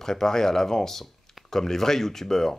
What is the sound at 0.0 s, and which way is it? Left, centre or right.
Speech, centre.